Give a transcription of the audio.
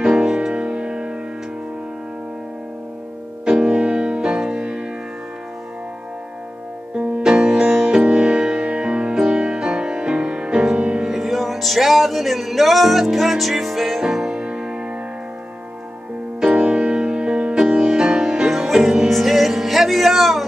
If you're traveling in the North Country Fair, where the winds hit heavy on